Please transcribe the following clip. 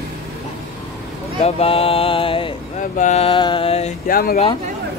Bye bye. Bye bye. Ya ma ga.